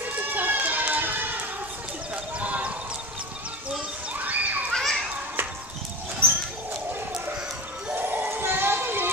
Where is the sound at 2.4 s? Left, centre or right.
Right.